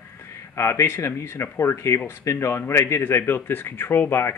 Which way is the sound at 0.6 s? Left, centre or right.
Left.